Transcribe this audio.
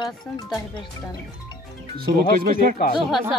آسان 10 بجہِ تام۔ صُبح کٔژِ بجہِ پٮ۪ٹھ؟ دۄہَس۔